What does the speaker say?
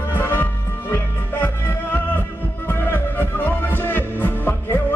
Voy a quitarle a mi mujer el reproche, pa' que.